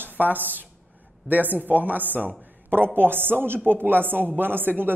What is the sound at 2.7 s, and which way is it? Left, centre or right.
Speech, right.